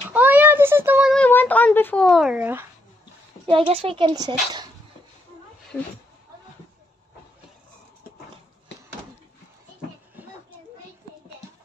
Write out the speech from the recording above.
Oh yeah, this is the one we went on before. Yeah, I guess we can sit.